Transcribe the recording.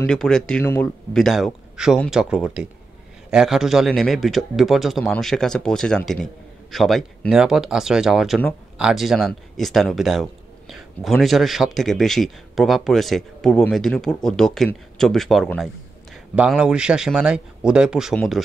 চণ্ডীপুরের তৃণমূল বিধায়ক সোহম চক্রবর্তী। এক হাঁটু জলে নেমে বিপর্যস্ত মানুষের কাছে পৌঁছে যান তিনি। সবাই নিরাপদ আশ্রয়ে যাওয়ার জন্য আর্জি জানান স্থানীয় বিধায়ক। ঘূর্ণিঝড়ের সবথেকে বেশি প্রভাব পড়েছে পূর্ব মেদিনীপুর ও দক্ষিণ 24 পরগনায়। বাংলা উড়িষ্যা সীমানায় উদয়পুর সমুদ্র।